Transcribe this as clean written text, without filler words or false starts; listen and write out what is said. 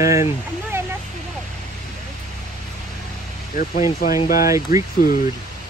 And airplane flying by, Greek food.